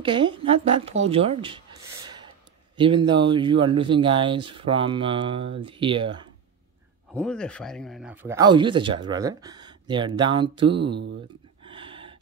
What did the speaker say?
Okay, not bad, Paul George. Even though you are losing guys from here. Who are they fighting right now? I forgot. Oh, Utah Jazz, rather. They are down to.